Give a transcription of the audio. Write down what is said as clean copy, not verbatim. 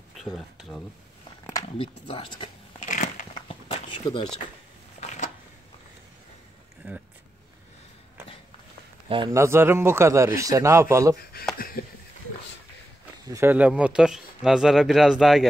Tur attıralım. Bitti de artık. Şu kadarcık. Evet. Yani nazarım bu kadar işte, ne yapalım? Şöyle motor nazara biraz daha gel.